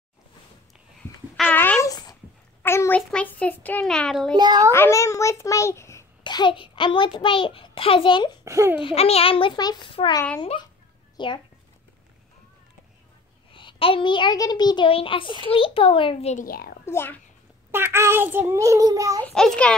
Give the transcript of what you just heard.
I'm with my sister Natalie. No. I'm with my cousin. I mean, I'm with my friend here. And we are going to be doing a sleepover video. Yeah. That is a Minnie Mouse. It's going